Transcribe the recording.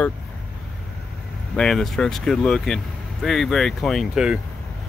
Man, this truck's good looking. Very, very clean too.